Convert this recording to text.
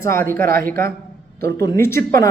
अधिकार आहे का? तर तो निश्चितपणा.